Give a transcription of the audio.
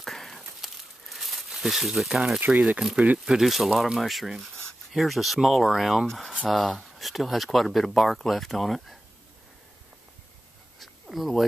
This is the kind of tree that can produce a lot of mushrooms. Here's a smaller elm. Still has quite a bit of bark left on it. A little ways.